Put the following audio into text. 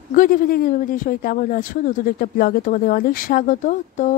Good evening everybody, সবাই কেমন আছো? নতুন একটা ব্লগে তোমাদের অনেক স্বাগত। তো